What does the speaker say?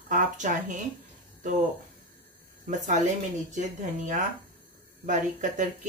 आप चाहें तो मसाले में नीचे धनिया बारीक कतर के।